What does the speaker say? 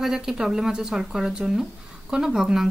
দেখা যাক কি প্রবলেম আছে সলভ করার জন্য। কোনো ভগ্নাংশ।